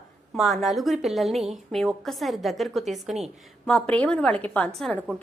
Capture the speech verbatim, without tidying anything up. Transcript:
మా నలుగురి పిల్లల్ని మేము ఒక్కసారి దగ్గరకు తీసుకుని మా ప్రేమను వాళ్ళకి పంచాలనుకుంటున్నాం.